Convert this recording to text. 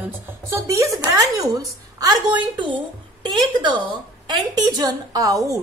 So these granules are going to take the antigen out.